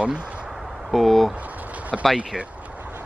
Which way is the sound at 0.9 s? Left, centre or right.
Centre.